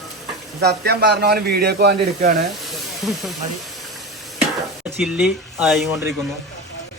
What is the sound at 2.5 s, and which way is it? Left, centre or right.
Snake, centre.